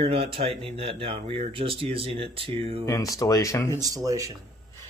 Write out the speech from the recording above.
We're not tightening that down. We are just using it to installation.